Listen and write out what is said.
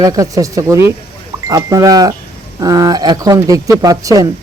রাখার চেষ্টা করি। আপনারা এখন দেখতে পাচ্ছেন।